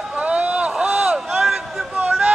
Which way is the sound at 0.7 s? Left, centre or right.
Centre.